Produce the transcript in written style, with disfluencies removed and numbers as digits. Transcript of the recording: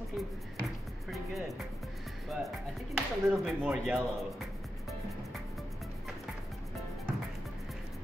Looking pretty good, but I think it needs a little bit more yellow.